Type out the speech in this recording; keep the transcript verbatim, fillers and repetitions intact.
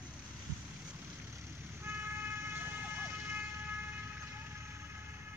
(no speech)